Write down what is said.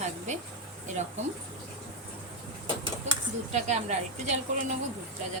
থাকবে এরকম। তো দুধটাকে আমরা আরেকটু জাল করে নেবো। দুধটা।